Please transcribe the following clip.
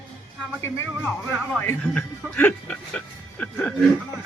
พามากินไม่รู้หรอว่าอร่อย อร่อย